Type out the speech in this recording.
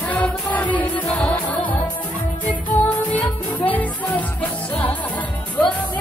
Marina, ti voglio più questa sposare.